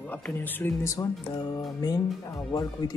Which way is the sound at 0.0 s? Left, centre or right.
Centre.